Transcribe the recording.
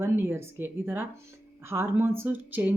1 ಇಯರ್ಸ್ಗೆ ಈ ಥರ hormones change.